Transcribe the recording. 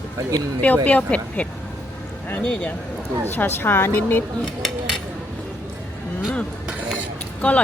เปรี้ยวๆ เผ็ด อันนี้เดี๋ยว ๆ ชาๆ นิดๆ ก็อร่อย